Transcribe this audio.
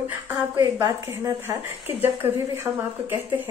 आपको एक बात कहना था कि जब कभी भी हम आपको कहते हैं।